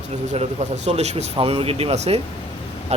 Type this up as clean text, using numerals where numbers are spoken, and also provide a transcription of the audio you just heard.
40 piece Fermi মুরগির ডিম আছে। আর।